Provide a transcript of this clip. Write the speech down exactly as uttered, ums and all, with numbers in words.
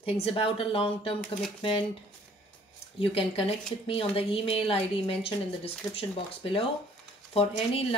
Things about a long-term commitment. You can connect with me on the email I D mentioned in the description box below for any